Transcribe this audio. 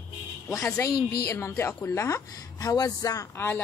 وهزين بيه المنطقة كلها. هوزع على.